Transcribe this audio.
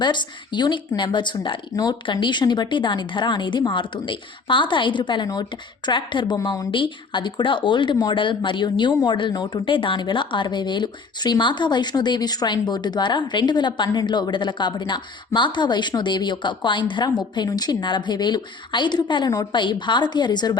Unique numbers ఉండాలి. Note కండిషన్ని బట్టి దాని ధర అనేది మారుతుంది. పాత 5 రూపాయల నోట్ ట్రాక్టర్ బొమ్మ ఉండి, అది కూడా ఓల్డ్ మోడల్ మరియు new model note ఉంటే దాని వెల 60,000. శ్రీ మాతా వైష్ణోదేవి ష్రైన్ బోర్డు ద్వారా 2012లో విడుదల కాబడిన మాతా వైష్ణోదేవి యొక్క కాయిన్ ధర 30 నుంచి 40,000. 5 రూపాయల నోట్పై భారతీయ రిజర్వ్